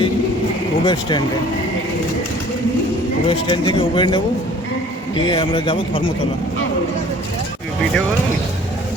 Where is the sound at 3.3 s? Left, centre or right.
Centre.